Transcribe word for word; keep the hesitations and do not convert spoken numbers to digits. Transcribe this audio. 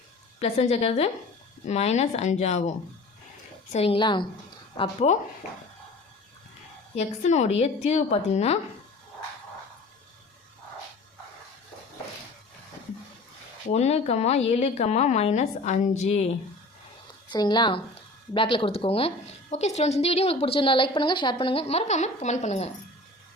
Plus அஞ்சுங்கிறது minus அஞ்சு ஆகும். சரிங்களா? அப்போது எக்ஸினுடைய தீர்வு பார்த்திங்கன்னா ஒன்று கமா ஏழு கமா மைனஸ் அஞ்சு. சரிங்களா? பிளாக்ல கொடுத்துக்கோங்க. ஓகே ஸ்டூடெண்ட்ஸ், இந்த வீடியோ உங்களுக்கு பிடிச்சிருந்தா லைக் பண்ணுங்கள், ஷேர் பண்ணுங்கள், மறக்காமல் கமெண்ட் பண்ணுங்கள்.